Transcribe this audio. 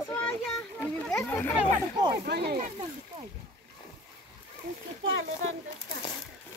Este trae otro palo. Su palo, ¿dónde está?